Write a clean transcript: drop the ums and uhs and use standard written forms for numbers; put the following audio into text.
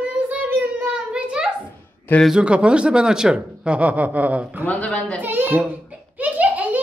Biz ne yapacağız? Televizyon kapanırsa ben açarım. Kumanda bende. Peki.